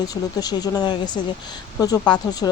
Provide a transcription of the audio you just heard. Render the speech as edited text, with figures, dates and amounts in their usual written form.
ছিল, তো সেই জন্য দেখা গেছে যে প্রচুর পাথর ছিল।